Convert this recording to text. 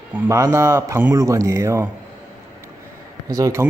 만화 박물관이에요. 그래서